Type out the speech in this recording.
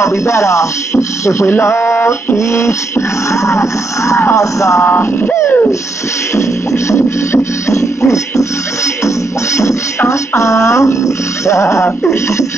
Be better if we love each other. Woo!